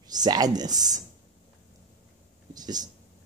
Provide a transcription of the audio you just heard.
Sadness. Just.